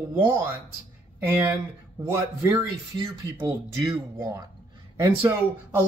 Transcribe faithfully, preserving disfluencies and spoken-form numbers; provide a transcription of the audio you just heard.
Want and what very few people do want. And so a